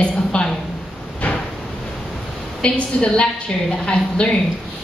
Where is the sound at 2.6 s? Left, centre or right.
Left.